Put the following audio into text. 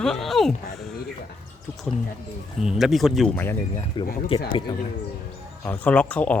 ว ถ่ายตรงนี้ดีกว่า ทุกคน ชัดดี แล้วมีคนอยู่ไหมอะในเนี้ยหรือว่าเขาเก็บปิดเอาไว้ อ๋อเขาล็อกเข้าออก